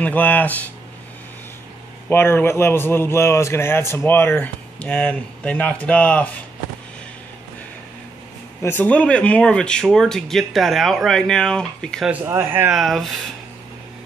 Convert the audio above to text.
In the glass. Water level's a little low. I was going to add some water and they knocked it off. It's a little bit more of a chore to get that out right now because I have